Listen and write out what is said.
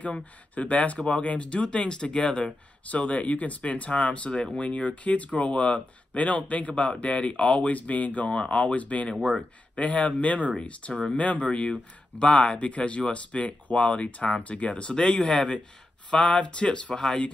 them to the basketball games. Do things together so that you can spend time, so that when your kids grow up, they don't think about daddy always being gone, always being at work. They have memories to remember you by because you have spent quality time together. So there you have it, 5 tips for how you can